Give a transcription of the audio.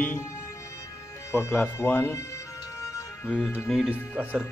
For class 1, we need a circle.